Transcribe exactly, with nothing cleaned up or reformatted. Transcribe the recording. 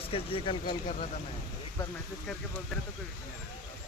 इसके लिए कल कॉल कर रहा था मैं, एक बार मैसेज करके बोलते रहे तो कोई विषय नहीं।